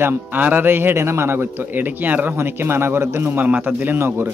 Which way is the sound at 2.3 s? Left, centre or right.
Right.